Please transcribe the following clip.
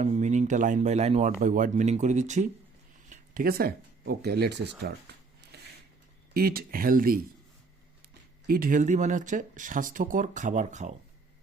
আমি মিনিংটা line by line, word by word meaning করে দিচ্ছি, ঠিক আছে? Okay, let's start. Eat healthy. Eat healthy মানে হচ্ছে স্বাস্থ্যকর খাবার খাও।